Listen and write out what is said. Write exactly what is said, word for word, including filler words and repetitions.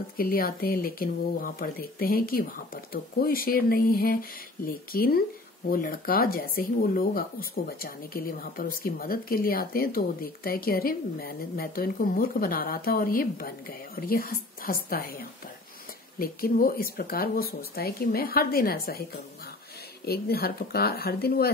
के लिए आते हैं, लेकिन वो वहां पर देखते हैं कि वहां पर तो कोई शेर नहीं है। लेकिन वो लड़का जैसे ही वो लोग उसको बचाने के लिए वहां पर उसकी मदद के लिए आते हैं तो वो देखता है कि अरे मैंने मैं तो इनको मूर्ख बना रहा था और ये बन गए, और ये हंस, हंसता है यहाँ पर। लेकिन वो इस प्रकार वो सोचता है कि मैं हर दिन ऐसा ही करूंगा, एक दिन हर प्रकार हर दिन वो।